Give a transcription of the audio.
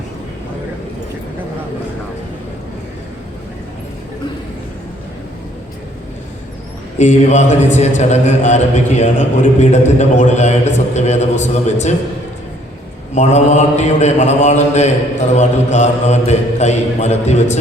ഈ വിവാഹ നിശ്ചയ ചടങ്ങ് ആരംഭിക്കുകയാണ്. ഒരു പീഠത്തിന്റെ മുകളിലായിട്ട് സത്യവേദ പുസ്തകം വെച്ച് മണവാളന്റെ തറവാട്ടിൽ കാരണവന്റെ കൈ മലത്തി വെച്ച്.